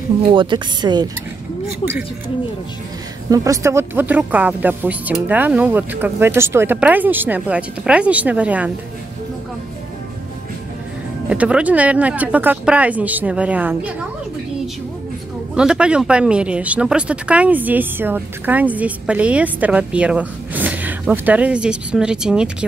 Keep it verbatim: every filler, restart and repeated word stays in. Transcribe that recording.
Вот, икс эль. Ну, неохота идти в примерочную. Ну, просто вот, вот рукав, допустим, да? Ну, вот как бы это что? Это праздничное платье? Это праздничный вариант? Ну-ка. Это вроде, наверное, типа как праздничный вариант. Не, ну, а может быть и ничего будет с колготками. Ну, да пойдем померяешь. Ну, просто ткань здесь, вот ткань здесь полиэстер, во-первых. Во-вторых, здесь, посмотрите, нитки.